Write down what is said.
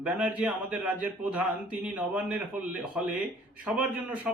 ব্যানার্জি আমাদের রাজ্যের প্রধান, তিনি নবান্নের হলে সবার জন্য সব।